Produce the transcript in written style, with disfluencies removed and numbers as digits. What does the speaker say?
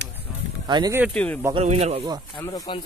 होइन कि यो टिम भर्खर विनर भएको? हाम्रो।